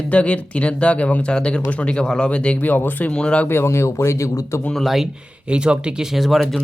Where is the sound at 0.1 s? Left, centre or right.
Left.